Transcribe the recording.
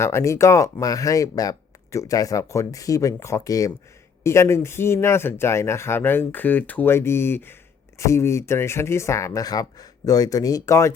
อันนี้ก็มาให้แบบจุใจสำหรับคนที่เป็นคอเกม อีกอันหนึ่งที่น่าสนใจนะครับ นั่นคือ 2ID TV Generation ที่ 3 นะครับ โดยตัวนี้ก็